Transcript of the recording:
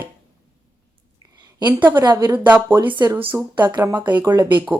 ಇಂಥವರ ವಿರುದ್ಧ ಪೊಲೀಸರು ಸೂಕ್ತ ಕ್ರಮ ಕೈಗೊಳ್ಳಬೇಕು.